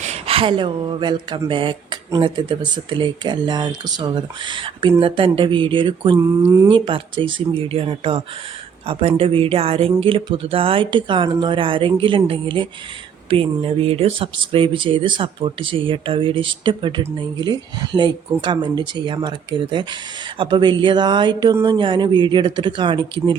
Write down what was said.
Hello, welcome back. ഇന്നത്തെ ദിവസത്തിലേക്ക് എല്ലാവർക്കും സ്വാഗതം. അപ്പോൾ ഇന്നത്തെ എന്റെ വീഡിയോ ഒരു കുഞ്ഞി പർച്ചേസിങ് വീഡിയോ ആണ് കേട്ടോ. അപ്പോൾ എന്റെ വീഡിയോ ആരെങ്കിലും പുതുതായിട്ട് കാണുന്നവരാരെങ്കിലും ഉണ്ടെങ്കിൽ പിന്നെ വീഡിയോ സബ്സ്ക്രൈബ് ചെയ്ത് സപ്പോർട്ട് ചെയ്യട്ടോ. വീഡിയോ ഇഷ്ടപ്പെട്ടിട്ടുണ്ടെങ്കിൽ ലൈക്കും കമൻറ്റും ചെയ്യാൻ മറക്കരുത്. അപ്പോൾ വലിയതായിട്ടൊന്നും ഞാൻ വീഡിയോ എടുത്തിട്ട് കാണിക്കുന്നില്ല.